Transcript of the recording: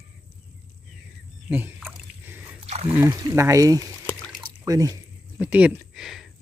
នេះដៃនេះមួយទៀត។